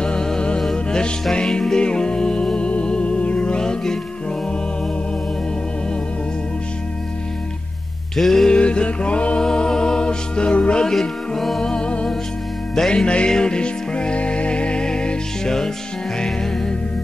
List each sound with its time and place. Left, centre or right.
0.0 s music: centre
0.6 s music: centre
8.2 s music: centre
8.5 s music: left
9.4 s music: centre
11.0 s music: centre
11.6 s music: centre